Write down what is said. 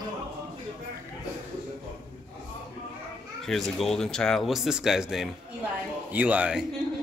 Here's the golden child. What's this guy's name? Eli. Eli.